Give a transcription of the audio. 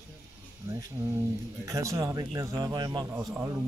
Nicht? Und die Kessel habe ich mir selber gemacht aus Aluminium.